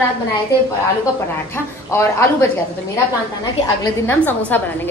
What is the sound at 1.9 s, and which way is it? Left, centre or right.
Speech, centre.